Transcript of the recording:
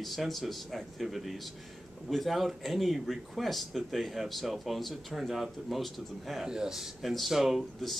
Census activities without any request that they have cell phones. It turned out that most of them had. Yes. And so the